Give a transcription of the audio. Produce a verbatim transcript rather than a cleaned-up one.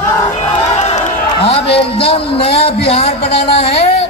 अब एकदम नया बिहार बनाना है।